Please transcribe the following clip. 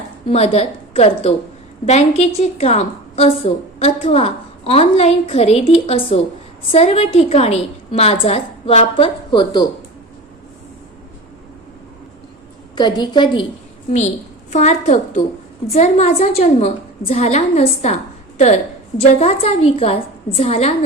मदत करतो. बँकेचे काम असो अथवा ऑनलाईन खरेदी असो, सर्व ठिकाणी माझाच वापर होतो. कधीकधी मी फार थकतो. जर माझा जन्म झाला नसता तर जगाचा विकास झाला.